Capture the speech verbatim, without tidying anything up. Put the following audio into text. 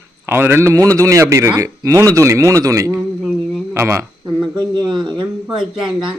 அவன் ரெண்டு மூணு துணி அப்படி இருக்கு. மூணு துணி, மூணு துணி. மூணு துணி தானே? ஆமாம். நம்ம கொஞ்சம் ரொம்ப வைக்காண்டாம்.